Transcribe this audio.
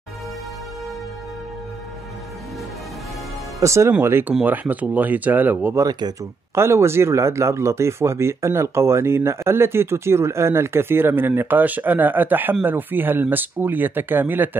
السلام عليكم ورحمة الله تعالى وبركاته. قال وزير العدل عبد اللطيف وهبي أن القوانين التي تثير الآن الكثير من النقاش أنا أتحمل فيها المسؤولية كاملة.